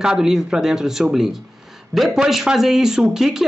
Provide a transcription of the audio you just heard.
Mercado Livre para dentro do seu Bling. Depois de fazer isso, o que que